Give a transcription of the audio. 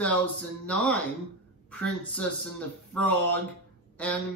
2009 Princess and the Frog.